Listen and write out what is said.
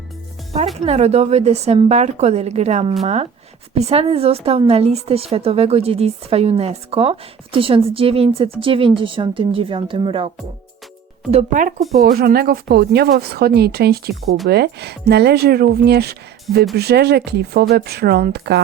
Park Narodowy Desembarco del Granma wpisany został na listę Światowego Dziedzictwa UNESCO w 1999 roku. Do parku położonego w południowo-wschodniej części Kuby należy również wybrzeże klifowe przylądka.